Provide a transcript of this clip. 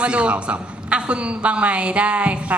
มาดู สีขาวสาม อ่ะคุณบางไม้ได้ครับ